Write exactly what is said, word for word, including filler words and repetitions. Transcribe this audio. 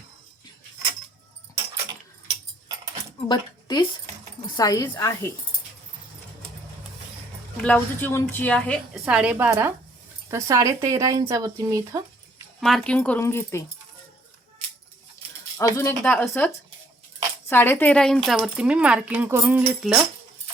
बत्तीस साईज आहे. ब्लाऊजची उंची आहे साडेबारा, तर साडेतेरा इंचावरती मी इथं मार्किंग करून घेते. अजून एकदा असंच साडेतेरा इंचावरती मी मार्किंग करून घेतलं.